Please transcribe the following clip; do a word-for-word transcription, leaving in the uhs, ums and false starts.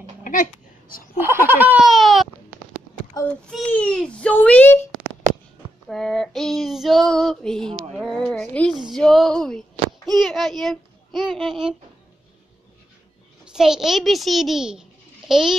Agay! I'll see Zoe. Where is Zoe? Where is Zoe? Here I am. Here I am. Say A B C D. A.